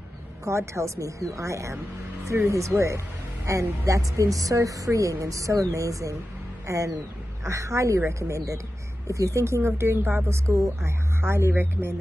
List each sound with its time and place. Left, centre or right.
0.5 s a woman's voice: right
11.1 s speech: right